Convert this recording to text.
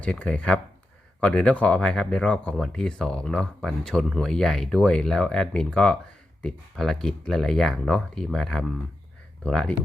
เช่นเคยครับ ก่อนอื่นต้องขออภัยครับในรอบของวันที่2เนาะวันชนหวยใหญ่ด้วย แล้วแอดมินก็ติดภารกิจหลาย ๆ อย่างเนาะที่มาทำ ธุระที่